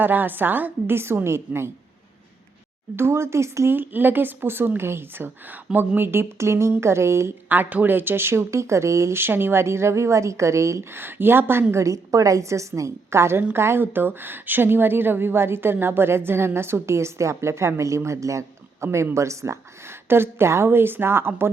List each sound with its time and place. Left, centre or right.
0.0 s speech: right
2.9 s speech: right
7.4 s speech: right
11.0 s speech: right
11.7 s a woman's voice: right